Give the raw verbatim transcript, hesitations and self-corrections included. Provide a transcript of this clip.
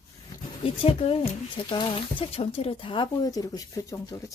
이 책은 제가 책 전체를 다 보여드리고 싶을 정도로.